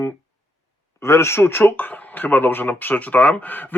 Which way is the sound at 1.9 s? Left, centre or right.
Left.